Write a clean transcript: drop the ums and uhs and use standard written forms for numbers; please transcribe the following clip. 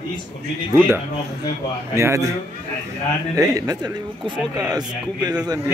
Buda ni aje? Najaribu kufocus, kumbe sasa ndio.